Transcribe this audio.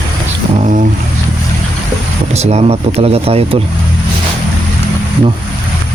Papasalamat po talaga tayo, tol. No?